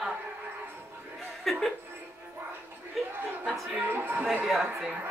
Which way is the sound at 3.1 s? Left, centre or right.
Right.